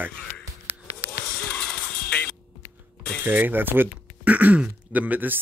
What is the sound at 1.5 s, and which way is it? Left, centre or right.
Music, centre.